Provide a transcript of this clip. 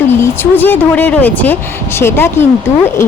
লিচু যে ধরে রয়েছে সেটা কিন্তু।